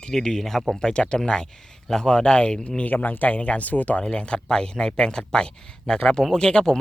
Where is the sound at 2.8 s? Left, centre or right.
Left.